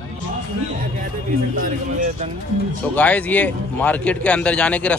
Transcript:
तो गाइस ये मार्केट के अंदर जाने के।